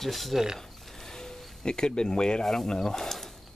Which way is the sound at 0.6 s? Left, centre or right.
Centre.